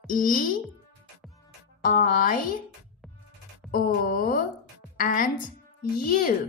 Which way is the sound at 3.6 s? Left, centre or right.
Centre.